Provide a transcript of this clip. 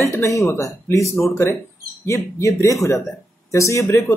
नहीं होता है, प्लीज नोट करें, ये ब्रेक हो जाता है। जैसे ये ब्रेक।